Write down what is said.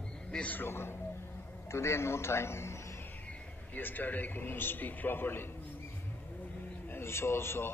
This sloka. Today no time. Yesterday I couldn't speak properly. And so also.